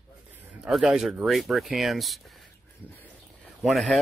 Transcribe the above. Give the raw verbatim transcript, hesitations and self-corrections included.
Our guys are great brick hands. Went ahead.